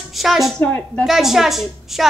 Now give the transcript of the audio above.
Shush. That's not. That's Guys, shush. Shush.